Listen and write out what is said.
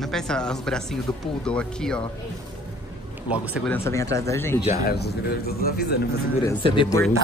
Não pensa os bracinhos do poodle aqui, ó. Logo, segurança vem atrás da gente. Já, eu tô avisando pra segurança. Ser deportado.